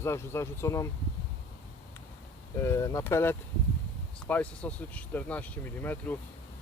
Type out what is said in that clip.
Zarzuconą na pelet Spicy Sausage 14 mm.